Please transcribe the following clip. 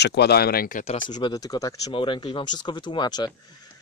Przekładałem rękę. Teraz już będę tylko tak trzymał rękę i wam wszystko wytłumaczę.